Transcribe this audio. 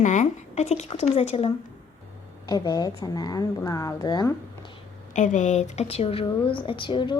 Hemen öteki kutumuzu açalım. Evet, hemen bunu aldım. Evet, açıyoruz, açıyoruz.